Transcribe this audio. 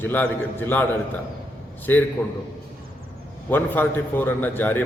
ಜಿಲ್ಲಾಡಳಿತ ಸೇರಿಕೊಂಡು 144ನ್ನು ಜಾರಿ.